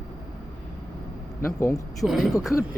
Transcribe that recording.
น้ำโขงช่วงนี้ก็ขึ้น